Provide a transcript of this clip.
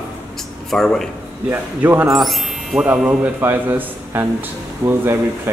Fire away. Yeah, Johan asked, what are roboadvisors and will they replace